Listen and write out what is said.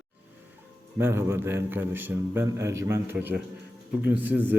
Merhaba değerli kardeşlerim, ben Ercüment Hoca. Bugün sizlere